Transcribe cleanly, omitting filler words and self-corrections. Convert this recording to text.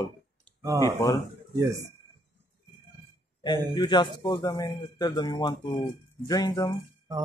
people. Yes. And you just call them and tell them you want to join them.